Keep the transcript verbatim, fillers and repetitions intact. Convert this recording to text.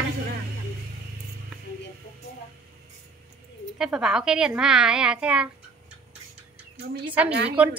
Cái phải bảo cái điện mà ai à cái à. Sao mỹ con.